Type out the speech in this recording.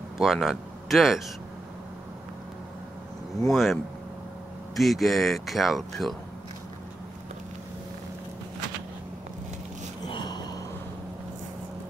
Boy, now that's one big ass caterpillar.